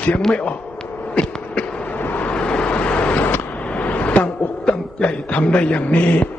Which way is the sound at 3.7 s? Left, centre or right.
Left.